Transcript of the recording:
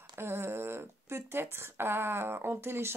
Peut-être en télécharger.